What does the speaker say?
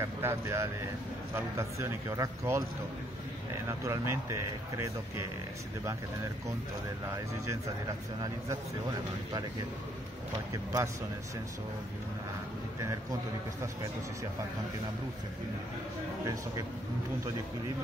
Cartabia le valutazioni che ho raccolto. Naturalmente credo che si debba anche tener conto della esigenza di razionalizzazione, ma mi pare che qualche passo nel senso di tener conto di questo aspetto si sia fatto anche in Abruzzo, quindi penso che un punto di equilibrio.